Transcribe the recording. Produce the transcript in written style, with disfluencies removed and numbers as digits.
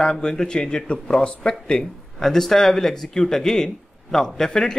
I'm going to change it to prospecting, and this time I will execute again. Now definitely